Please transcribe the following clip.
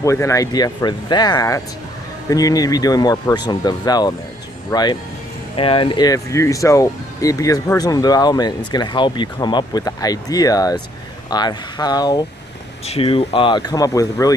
With an idea for that, then you need to be doing more personal development, right? And because personal development is going to help you come up with ideas on how to come up with really